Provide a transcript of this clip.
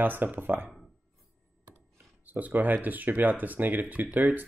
Now simplify. So let's go ahead and distribute out this negative 2/3.